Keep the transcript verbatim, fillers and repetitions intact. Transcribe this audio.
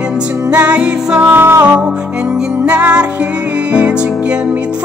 Into nightfall, and you're not here to get me through.